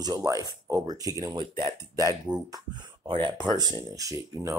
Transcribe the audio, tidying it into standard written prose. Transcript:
Your life over kicking it with that group or that person and shit, you know.